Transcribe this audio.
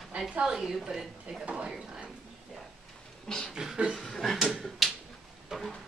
I'd tell you, but it'd take up all your time. Yeah.